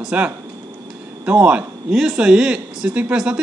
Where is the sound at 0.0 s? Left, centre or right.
Centre.